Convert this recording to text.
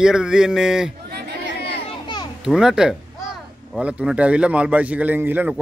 කීයටද තියෙන්නේ? 3ට. ඔයාලා 3ට ඇවිල්ලා මල් බයිසිකලෙන් ගිහිල්ලා ලොකු.